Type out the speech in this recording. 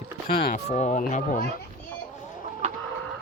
15 ฟองครับผม